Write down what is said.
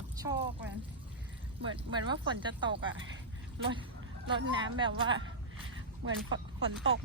โชกเหมือนว่าฝนจะตกอะ รดน้ำแบบว่า เหมือนฝนตก